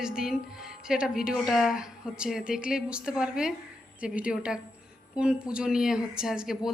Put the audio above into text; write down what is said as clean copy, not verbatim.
দিন, সেটা ভিডিওটা হচ্ছে দেখলেই বুঝতে পারবে যে ভিডিওটা কোন পুজো নিয়ে হচ্ছে আজকে।